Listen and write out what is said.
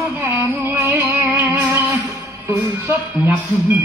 Hẹn xuất nhập.